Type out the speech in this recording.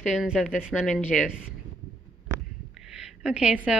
Spoons of this lemon juice. Okay, so